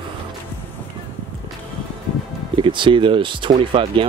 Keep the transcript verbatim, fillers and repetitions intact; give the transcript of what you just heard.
You can see those twenty-five gallon.